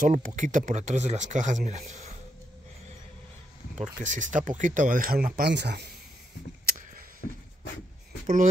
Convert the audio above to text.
Solo poquita por atrás de las cajas, miren. Porque si está poquita va a dejar una panza. Por lo